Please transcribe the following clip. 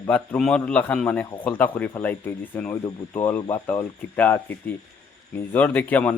বাথরুমর লাখান মানে হকলতা করে ফেলাই তৈ দিছেন। ওই তো বোতল বাতল কিতা কিতি নিজর দেখিয়া মানে।